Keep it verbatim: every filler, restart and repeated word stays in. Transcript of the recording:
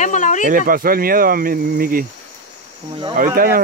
Se le pasó el miedo a mi, Miki. Ahorita no.